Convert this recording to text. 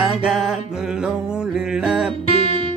I got the lonely life blues.